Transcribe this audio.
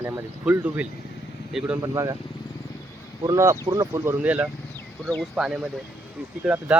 पाण्यामध्ये फुल डुबेल. इकडून पण बघा, पूर्ण पूर्ण फुल भरून गेलं, पूर्ण ऊस पाण्यामध्ये. तिकडं आपलं.